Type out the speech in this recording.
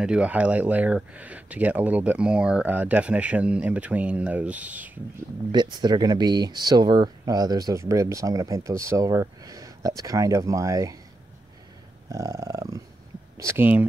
To do a highlight layer to get a little bit more definition in between those bits that are going to be silver. There's those ribs. I'm going to paint those silver. That's kind of my scheme.